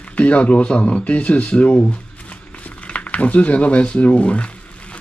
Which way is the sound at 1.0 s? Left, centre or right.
Left.